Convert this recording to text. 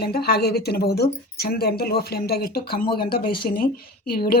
ಹಾಗೆ ಭೀ ತಿನ್ಬೋದು. ಚಂದ ಎಂದು ಲೋ ಫ್ಲೇಮ್ದಾಗ ಇಟ್ಟು ಕಮ್ಮಾಗೆಂದ ಬೇಯಿಸೀನಿ. ಈ ವಿಡಿಯೋ.